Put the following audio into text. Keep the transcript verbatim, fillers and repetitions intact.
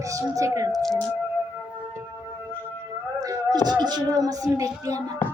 Şimdi tekrar atıyorum. Hiç ikili olmasını bekleyemem.